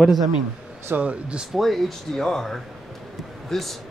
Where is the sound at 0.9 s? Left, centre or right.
Right.